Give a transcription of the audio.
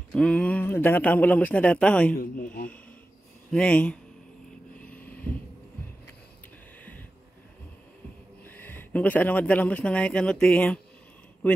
Adda ngata mo lames na data, oy. Ne. Yung kasano nga adda lames na nga kano ti.